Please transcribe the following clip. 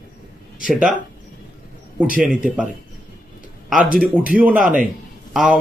সেটা উঠিয়ে নিতে পারে। আর যদি উঠিয়েও না নেয়,